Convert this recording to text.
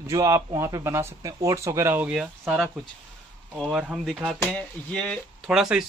जो आप वहाँ पे बना सकते हैं, ओट्स वगैरह हो गया, सारा कुछ। और हम दिखाते हैं, ये थोड़ा सा।